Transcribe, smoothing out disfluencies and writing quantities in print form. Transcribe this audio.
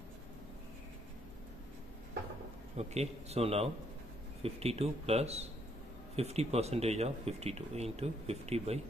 Okay, so now 52 plus 50 percentage of 52 into 50 by